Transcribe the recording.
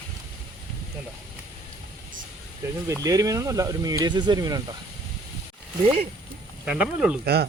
കണ്ടോ? അത്യാവശ്യം വലിയ കരിമീനൊന്നുമല്ല, ഒരു മീഡിയം സൈസ് കരിമീനാണ് കേട്ടോ. രണ്ടെണ്ണല്ലേ ഉള്ളൂ.